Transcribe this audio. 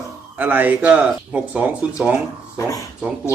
อะไรก็6202 2 2ตัว